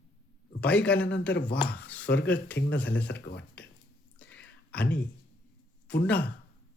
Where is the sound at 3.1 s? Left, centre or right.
Left.